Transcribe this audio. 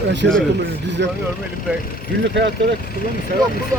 Ben şeyde kullanıyorum. Biz de Kullanıyorum elimde. Günlük hayatta da kullanır sever misin?